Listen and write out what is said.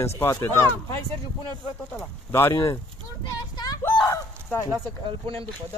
În spate, Dar. Hai, Sergiu, pune-l pe tot ăla. Darine. Pun pe ăsta? Stai, lasă că îl punem după.